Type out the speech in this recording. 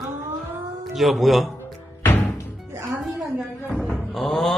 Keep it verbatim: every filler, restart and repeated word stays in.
야, 뭐야? 안이랑 연결돼. 아.